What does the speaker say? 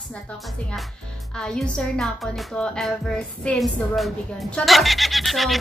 Na to kasi nga user na ako nito ever since the world began. Charot! So,